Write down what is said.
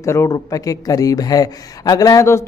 करोड़ रुपए के करीब है। अगला है दोस्तों।